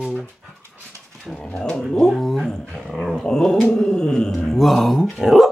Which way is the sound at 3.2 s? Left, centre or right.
Centre.